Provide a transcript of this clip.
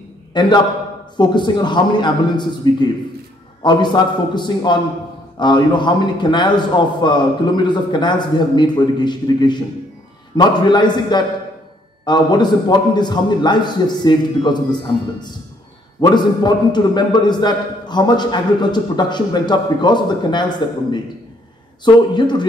End up focusing on how many ambulances we gave, or we start focusing on, you know, how many kilometers of canals we have made for irrigation, not realizing that what is important is how many lives we have saved because of this ambulance. What is important to remember is that how much agriculture production went up because of the canals that were made. So you have to